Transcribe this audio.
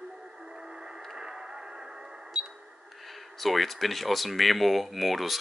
So, jetzt bin ich aus dem Memo-Modus